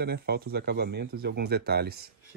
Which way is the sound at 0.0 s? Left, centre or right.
Right.